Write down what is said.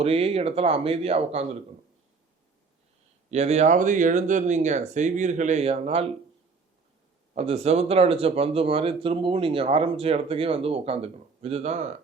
ஒரே இடத்துல அமைதியாக உட்காந்துருக்கணும். எதையாவது எழுந்து நீங்கள் செய்வீர்களே ஆனால் அந்த செவுத்துல அடித்த பந்து மாதிரி திரும்பவும் நீங்கள் ஆரம்பித்த இடத்துக்கே வந்து உட்காந்துக்கணும். இதுதான்.